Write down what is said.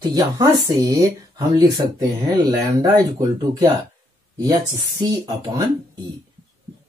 तो यहां से हम लिख सकते हैं lambda equal to क्या, HC upon E।